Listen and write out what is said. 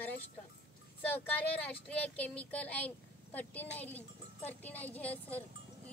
Maharashtra. Sahakar Rashtriya Chemical and Fertilisers.